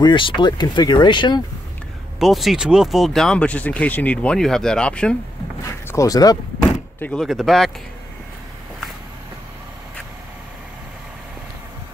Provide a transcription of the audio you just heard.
Rear split configuration. Both seats will fold down, but just in case you need one, you have that option. Let's close it up. Take a look at the back.